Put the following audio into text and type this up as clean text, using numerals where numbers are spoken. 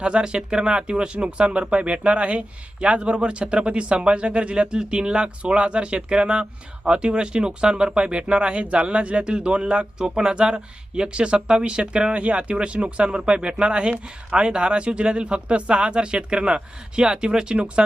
हजार शेतकऱ्यांना अतिवृष्टी नुकसान भरपाई भेटणार आहे. याचबरोबर छत्रपती संभाजीनगर जिल्ह्यातील 3,16,000 शेतकऱ्यांना अतिवृष्टी नुकसान भरपाई भेटणार आहे. जालना जिल्ह्यातील 2,54,127 शेतकऱ्यांना ही अतिवृष्टी नुकसान भरपाई भेटणार आहे आणि धाराशिव जिल्ह्यातील फक्त 6,000 शेतकऱ्यांना ही अतिवृष्टी नुकसान.